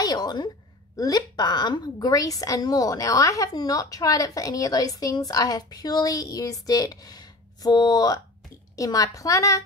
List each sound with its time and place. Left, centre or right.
0.0 s a woman's voice: left
2.0 s a woman's voice: left